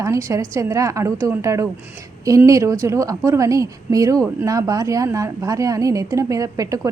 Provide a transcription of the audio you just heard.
అని శరత్చంద్ర అడుగుతూ ఉంటాడు. ఎన్ని రోజులు అపూర్వని మీరు నా భార్య నా భార్య అని నెత్తిన మీద పెట్టుకొని.